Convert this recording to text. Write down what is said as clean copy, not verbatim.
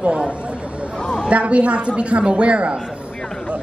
That we have to become aware of.